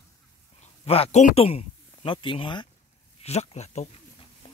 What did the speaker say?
Và côn trùng nó chuyển hóa rất là tốt.